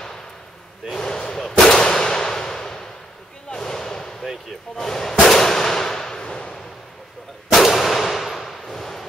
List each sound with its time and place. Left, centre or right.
0.9 s slam: centre
1.7 s clang: centre
3.4 s a sound: centre
4.7 s speech: centre
5.2 s a sound: centre
7.5 s clang: centre